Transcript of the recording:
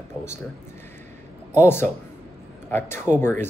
Poster. Also, October is